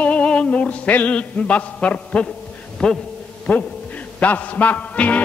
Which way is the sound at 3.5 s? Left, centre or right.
Left.